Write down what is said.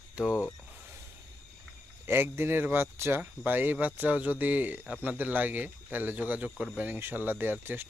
তো একদিনের বাচ্চা বা এই বাচ্চাও যদি আপনাদের লাগে তাহলে যোগাযোগ করবেন, ইনশাল্লাহ দেওয়ার চেষ্টা।